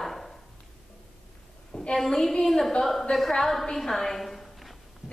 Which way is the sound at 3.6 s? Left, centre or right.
Centre.